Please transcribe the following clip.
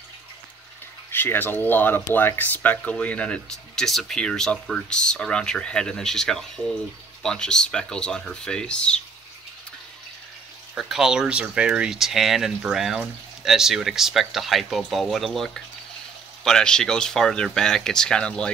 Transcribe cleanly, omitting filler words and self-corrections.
She has a lot of black speckling, and then it disappears upwards around her head, and then she's got a whole bunch of speckles on her face. Her colors are very tan and brown, as you would expect a Hypboa to look. But as she goes farther back, it's kind of